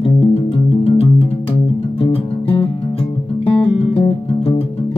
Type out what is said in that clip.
(no speech)